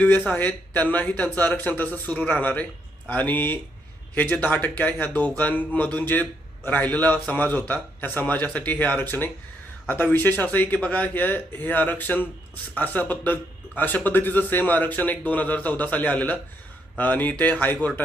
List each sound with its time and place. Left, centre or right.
0.3 s speech: left